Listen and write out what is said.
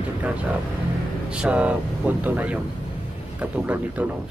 Crankshaft sa punto na yon. Katulad nito, no?